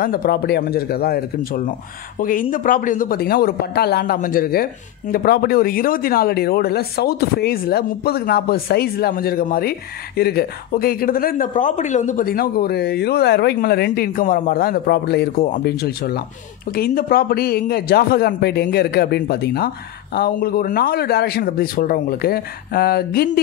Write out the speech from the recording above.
இந்த ப்ராப்பர்ட்டி அமைஞ்சிருக்கிறதா இருக்குன்னு சொல்லணும். ஓகே, இந்த ப்ராப்பர்ட்டி வந்து பார்த்திங்கன்னா ஒரு பட்டா லேண்ட் அமைஞ்சிருக்கு. இந்த ப்ராப்பர்ட்டி ஒரு 24 அடி ரோடில் சவுத் ஃபேஸில் 30க்கு 40 சைஸில் அமைஞ்சிருக்க மாதிரி இருக்குது. ஓகே, கிட்டத்தட்ட இந்த ப்ராப்பர்ட்டியில் வந்து பார்த்திங்கன்னா ஒரு 20,000 ரூபாய்க்கு மேலே ரெண்ட் இன்கம் வர மாதிரி தான் இந்த ப்ராப்பர்ட்டியில் இருக்கும் அப்படின்னு சொல்லி சொல்லலாம். ஓகே, இந்த ப்ராப்பர்ட்டி எங்கே ஜாஃபர்கான்பேட் எங்கே இருக்குது அப்படின்னு பார்த்தீங்கன்னா உங்களுக்கு ஒரு 4 டேரக்ஷன் பற்றி சொல்கிறேன் உங்களுக்கு. கிண்டி.